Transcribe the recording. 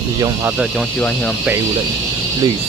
是用发的中希望希望北五人绿。